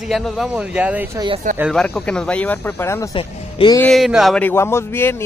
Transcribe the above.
Ya nos vamos, ya de hecho ya está el barco que nos va a llevar preparándose. Y nos averiguamos bien.